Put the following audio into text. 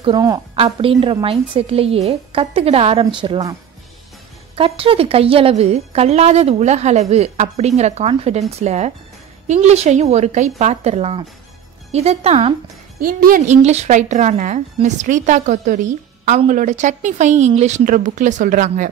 அப்படின்ற மைண்ட் செட்லேயே கற்றுக்கிட ஆரம்பிச்சிடலாம். கற்றது கையளவு, கல்லாதது உலகளவு அப்படிங்கிற கான்ஃபிடென்ஸில் இங்கிலீஷையும் ஒரு கை பார்த்துடலாம். இதைத்தான் இந்தியன் இங்கிலீஷ் ரைட்டரான மிஸ் ரீதா கொத்தோரி அவங்களோட சட்னிஃபைங் இங்கிலீஷ்ன்ற புக்கில் சொல்கிறாங்க.